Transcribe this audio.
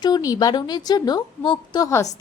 নিবারণের জন্য মুক্ত হস্ত।